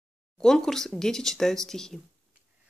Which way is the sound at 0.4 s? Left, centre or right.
Centre.